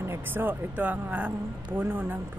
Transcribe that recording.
EXO, ito ang puno ng